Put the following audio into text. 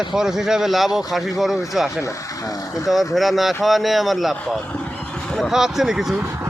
খরচ হিসাবে লাভ ও খাসির বড় কিছু আসে না, কিন্তু আমার ভেড়া না খাওয়া নিয়ে আমার লাভ পাওয়া, মানে খাওয়াচ্ছে না কিছু।